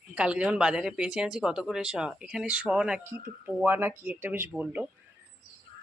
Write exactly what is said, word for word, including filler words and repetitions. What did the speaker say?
কালকে যখন বাজারে পেয়েছি, আমি কত করে শ, এখানে শ না কি পোয়া না কি একটা বেশ বললো।